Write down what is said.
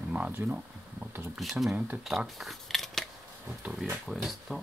Immagino, molto semplicemente, tac, butto via questo.